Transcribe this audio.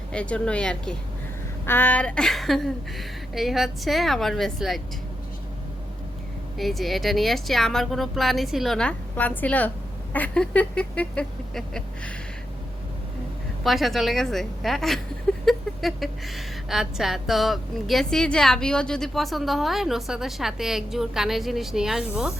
এই জন্যই আর কি। আর এই হচ্ছে আমার ব্রেসলেট, এই যে এটা নিয়ে আসছি। আমার কোনো প্ল্যানই ছিল না, প্ল্যান ছিল, পয়সা চলে গেছে। হ্যাঁ আচ্ছা, তো গেছি যে আমিও যদি পছন্দ হয় নুসরাতের সাথে এক জোড় কানের জিনিস নিয়ে আসবো।